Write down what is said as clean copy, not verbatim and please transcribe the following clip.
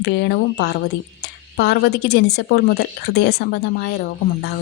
വേണുവും പാർവതിയും. പാർവതിക്ക് ജനിച്ചപ്പോൾ മുതൽ ഹൃദയസംബന്ധമായ രോഗമുണ്ടാകുന്നു.